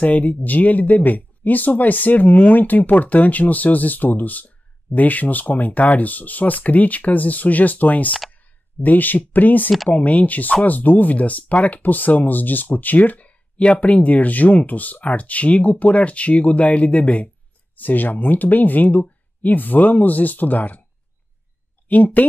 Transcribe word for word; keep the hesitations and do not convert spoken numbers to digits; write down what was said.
Série de L D B. Isso vai ser muito importante nos seus estudos. Deixe nos comentários suas críticas e sugestões. Deixe principalmente suas dúvidas para que possamos discutir e aprender juntos, artigo por artigo da L D B. Seja muito bem-vindo e vamos estudar. Entenda